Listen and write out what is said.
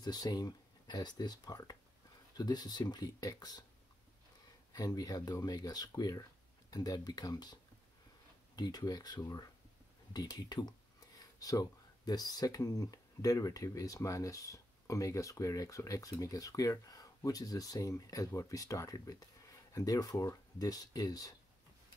The same as this part. So this is simply x, and we have the omega square, and that becomes d2x over dt2. So the second derivative is minus omega square x, or x omega square, which is the same as what we started with. And therefore this is